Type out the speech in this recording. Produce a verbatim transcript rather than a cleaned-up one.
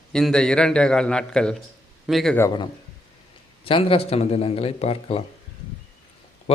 இந்த இரண்டே கால் நாட்கள் மிக கவனம். சந்திராஷ்டம தினங்களை பார்க்கலாம்.